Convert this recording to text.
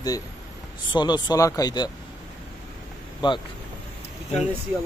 Solar kaydı. Bak. Bir tanesi yalan.